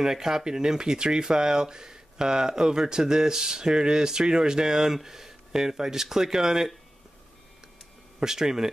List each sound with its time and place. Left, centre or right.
0.0 s speech: centre
8.2 s speech: centre